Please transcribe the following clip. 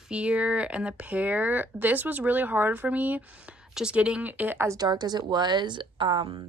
Fear and the Pear. This was really hard for me, just getting it as dark as it was.